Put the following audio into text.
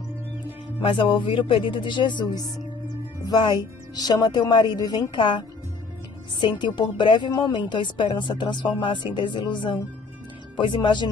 Mas ao ouvir o pedido de Jesus, "Vai, chama teu marido e vem cá", sentiu por breve momento a esperança transformar-se em desilusão, pois imaginou